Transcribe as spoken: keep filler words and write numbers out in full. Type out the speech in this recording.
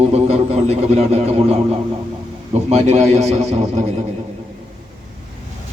അബൂബക്കർ പള്ളിക്കവല അടക്കമുള്ള ബഹുമാന്യരായ സഹപ്രവർത്തകരെ.